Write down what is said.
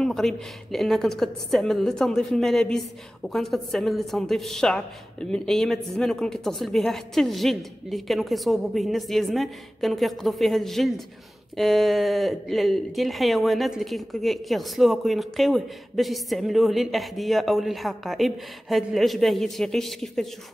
المغرب، لأنها كانت كتستعمل لتنظيف الملابس وكانت كتستعمل لتنظيف الشعر من ايامات الزمان، وكان كيتغسل بها حتى الجلد اللي كانوا كيصوبوا به الناس ديال زمان، كانوا كيقضوا فيها الجلد ديال الحيوانات اللي كيغسلوها وكينقيوه باش يستعملوه للاحذيه او للحقائب. هاد العشبه هي تيغيشت كيف كتشوفوا.